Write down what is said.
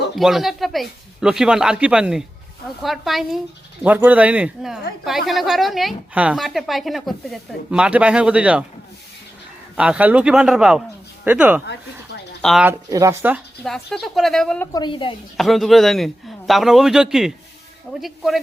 বলেন। একটা পেয়েছি। লক্ষ্মী ভান্ডার আর কি পাননি? আর ঘর পাইনি। ঘর করে দেয়নি? না, পায়খানা ঘরও নেই। হ্যাঁ। মাঠে পায়খানা করতে যেতে হয়। মাঠে পায়খানা করতে যাও, আর খালি লক্ষ্মী ভান্ডার পাও, তাই তো? আর এ রাস্তা? রাস্তা তো করে দেবে বললো, করেই দেয়নি। এখন তো করে দেয়নি। তা আপনার অভিযোগ কি? অভিযোগ করে।